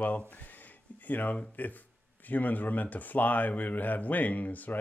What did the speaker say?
Well, you know, if humans were meant to fly, we would have wings, right?